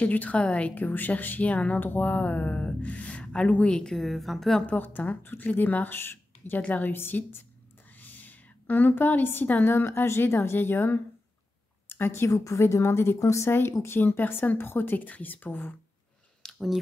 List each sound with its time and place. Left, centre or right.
0.0 s speech: left
0.7 s a woman's voice: left
3.7 s a woman's voice: centre
4.0 s a woman's voice: centre
4.6 s a woman's voice: left
12.4 s a woman's voice: left
13.5 s a woman's voice: left
16.5 s speech: centre